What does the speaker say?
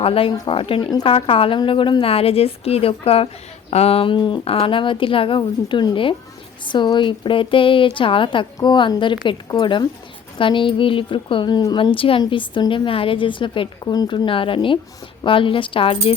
చాలా ఇంపార్టెంట్. ఇంకా ఆ కాలంలో కూడా మ్యారేజెస్కి ఇది ఒక ఆనవాయితీలాగా ఉంటుండే. సో ఇప్పుడైతే చాలా తక్కువ అందరు పెట్టుకోవడం, కానీ వీళ్ళు ఇప్పుడు మంచిగా అనిపిస్తుండే మ్యారేజెస్లో పెట్టుకుంటున్నారని వాళ్ళు ఇలా స్టార్ట్.